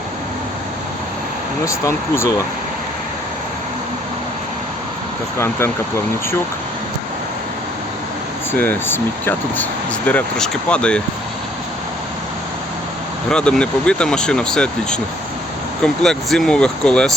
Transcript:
Ось стан кузова. Така антенка плавничок. Це сміття тут з дерев трошки падає. Градом не побита машина, все отлично. Комплект зимових колес.